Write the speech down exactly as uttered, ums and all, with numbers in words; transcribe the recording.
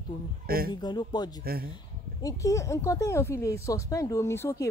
Omi omi gan ló pọ̀ jù. Kí nǹkan téèyàn fi lè suspend omi sókè.